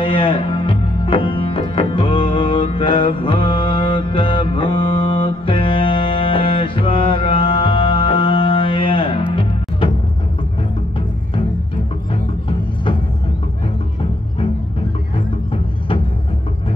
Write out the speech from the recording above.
Bhuta Bhuta Bhuteshwaraya.